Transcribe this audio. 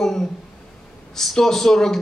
140.